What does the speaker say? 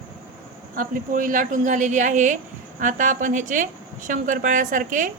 आपली पोळी लाटून झालेली आहे. आता आपण ह्याचे शंकरपाळ्यासारखे.